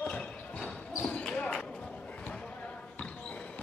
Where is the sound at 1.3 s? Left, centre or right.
Centre.